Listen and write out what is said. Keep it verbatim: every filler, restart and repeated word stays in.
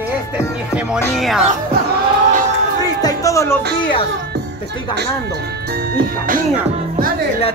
Esta es mi hegemonía. Freestyle todos los días. Te estoy ganando, hija mía. Dale. En la